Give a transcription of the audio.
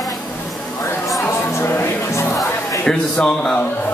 Here's a song about